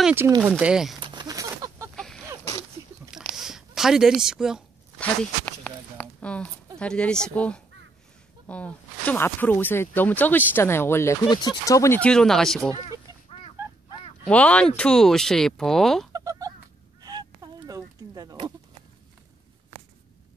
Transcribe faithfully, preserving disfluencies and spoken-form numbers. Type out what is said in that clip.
찍는 건데. 다리 내리시고요. 다리. 어, 다리 내리시고. 어, 좀 앞으로 오세요. 너무 적으시잖아요, 원래. 그리고 저, 저분이 뒤로 나가시고. One, two, three, four. 아, 너 웃긴다, 너.